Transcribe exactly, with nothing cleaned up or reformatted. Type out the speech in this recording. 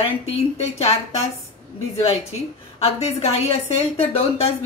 कारण तीन ते चार तास भिजवायची. अगदीच घाई असेल तर दोन तास.